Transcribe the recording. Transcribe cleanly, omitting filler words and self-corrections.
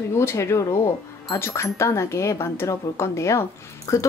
이 재료로 아주 간단하게 만들어 볼 건데요.